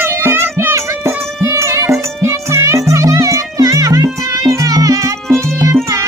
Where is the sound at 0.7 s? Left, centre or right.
Right.